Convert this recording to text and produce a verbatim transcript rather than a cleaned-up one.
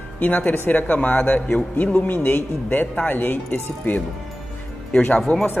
E na terceira camada eu iluminei e detalhei esse pelo. Eu já vou mostrar.